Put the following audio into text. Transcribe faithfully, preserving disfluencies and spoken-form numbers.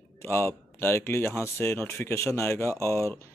तो आप डायरेक्टली यहाँ से नोटिफिकेशन आएगा और।